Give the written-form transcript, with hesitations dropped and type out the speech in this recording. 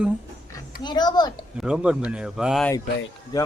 મેં robot. Robot બનાવ્યો ભાઈ ભાઈ. જો.